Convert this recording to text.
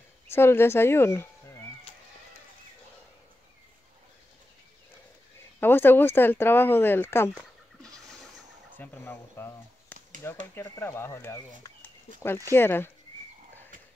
Solo el desayuno. Sí. ¿A vos te gusta el trabajo del campo? Siempre me ha gustado. Yo cualquier trabajo le hago. Cualquiera.